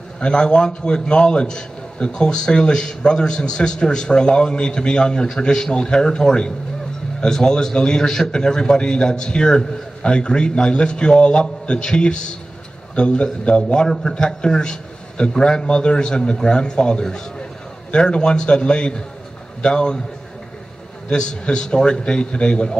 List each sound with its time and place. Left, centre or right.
0.2 s a man's voice: left
13.7 s a man's voice: centre
21.1 s a man's voice: centre